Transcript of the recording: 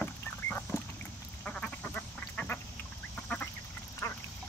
(no speech)